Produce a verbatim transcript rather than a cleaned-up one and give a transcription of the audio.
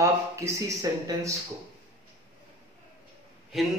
आप किसी सेंटेंस को हिंदी।